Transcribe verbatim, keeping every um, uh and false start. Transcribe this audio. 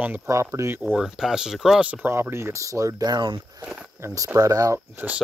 On the property or passes across the property gets slowed down and spread out to